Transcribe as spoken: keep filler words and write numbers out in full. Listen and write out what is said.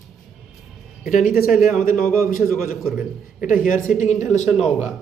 এটা নিতে চাইলে আমাদের নওগাঁ অফিসে যোগাযোগ করবেন। এটা hair setting international Naogaon.